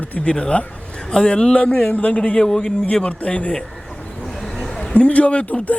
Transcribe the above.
ಕೊಡ್ತಿದ್ದೀರಲ್ಲ, ಅದೆಲ್ಲನೂ ಹೆಂಡದಂಗಡಿಗೆ ಹೋಗಿ ನಿಮಗೆ ಬರ್ತಾಯಿದೆ, ನಿಮ್ಮ ಜೋಬೆ ತುಂಬ್ತಾ.